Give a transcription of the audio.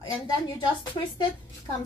And then you just twist it, comes.